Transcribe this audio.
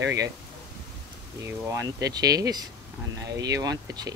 There we go. You want the cheese? I know you want the cheese.